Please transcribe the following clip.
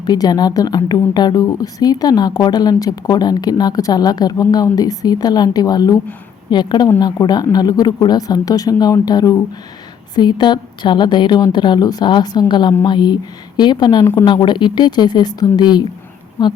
జనార్దన్ అంటూ ఉంటాడు. సీత నా కోడలని చెప్పుకోవడానికి నాకు చాలా గర్వంగా ఉంది. సీత లాంటి వాళ్ళు ఎక్కడ ఉన్నా కూడా నలుగురు కూడా సంతోషంగా ఉంటారు. సీత చాలా ధైర్యవంతురాలు, సాహసం గల అమ్మాయి. ఏ పని అనుకున్నా కూడా ఇట్టే చేసేస్తుంది. మా